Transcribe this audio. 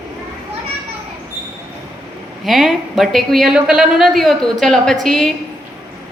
હે, બટેકું યલો કલરનું નથી હોતું. ચલો, પછી.